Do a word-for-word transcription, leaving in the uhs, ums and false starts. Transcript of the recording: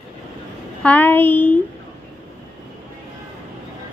Hi.